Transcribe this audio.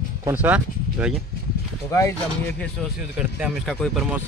कौन सा भाई? तो गाइस हम ये face wash use करते हैं, हम इसका कोई प्रमोशन।